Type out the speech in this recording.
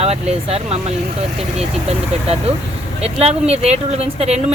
రావట్లేదు సార్, మమ్మల్ని ఇంత ఒత్తిడి చేసి ఇబ్బంది పెట్టద్దు. ఎట్లాగో మీరు రేట్లు పెంచితే 2.